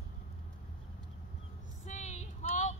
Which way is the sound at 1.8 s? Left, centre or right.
Left.